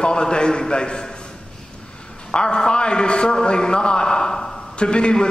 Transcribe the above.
on a daily basis. Our fight is certainly not to be with